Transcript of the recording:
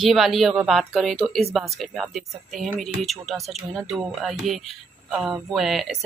ये वाली अगर बात करें तो इस बास्केट में आप देख सकते हैं मेरी ये छोटा सा जो है ना दो ये वो है।